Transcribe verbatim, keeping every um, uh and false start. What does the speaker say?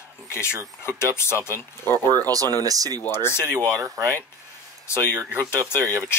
In case you're hooked up to something. Or, or also known as city water. City water, right? So you're, you're hooked up there. You have a